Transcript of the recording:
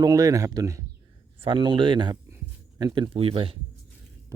ลงเลยนะครับตัวนี้ ฟันลงเลยนะครับ มันเป็นปุ๋ยไป